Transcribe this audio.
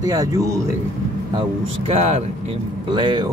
Te ayude a buscar empleo.